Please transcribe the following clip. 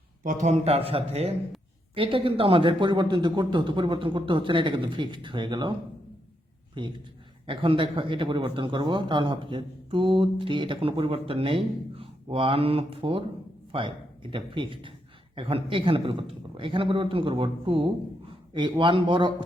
প্রথমটার সাথে। এটা কিন্তু আমাদের পরিবর্তন তো করতে হতো, পরিবর্তন করতে হচ্ছে না, এটা কিন্তু ফিক্সড হয়ে গেল, ফিক্সড। এখন দেখো, এটা পরিবর্তন করব, তাহলে হচ্ছে 2 3, এটা কোনো পরিবর্তন নেই, 1 4 5, এটা ফিক্সড। এখন এখানে পরিবর্তন করব, এখানে পরিবর্তন করব 2, এই 1 বড়।